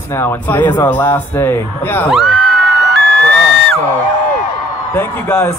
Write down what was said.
Now, and today is our last day of the tour for us. So, thank you guys.